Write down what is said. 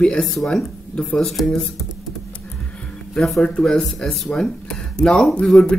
S1. The first string is referred to as S1. Now we would be